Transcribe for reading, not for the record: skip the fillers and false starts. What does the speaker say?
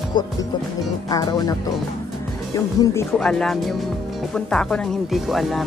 Ikot-ikot ngayong araw na to. Yung hindi ko alam, yung pupunta ako ng hindi ko alam.